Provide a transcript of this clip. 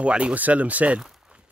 Alaihi Wasallam said,